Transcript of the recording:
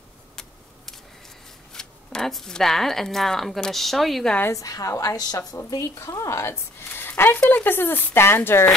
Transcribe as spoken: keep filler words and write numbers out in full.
That's that. And now I'm gonna show you guys how I shuffle the cards. And I feel like this is a standard.